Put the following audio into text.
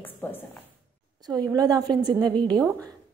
Ex person. So இவ்வளோ தான் friends இந்த வீடியோ.